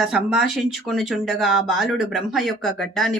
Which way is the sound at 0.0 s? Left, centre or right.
Centre.